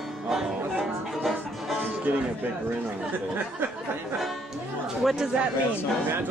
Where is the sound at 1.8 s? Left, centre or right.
Right.